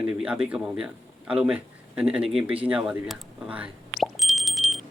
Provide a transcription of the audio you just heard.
နေပြီးအားပေးကမောင်ဗျအားလုံးပဲအနေကင်းပေးရှင်းကြပါသေးဗျ။ Bye bye.